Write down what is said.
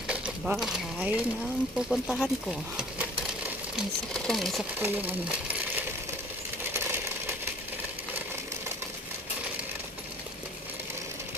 Bahay ng pupuntahan ko. Saktong-sakto yung ano.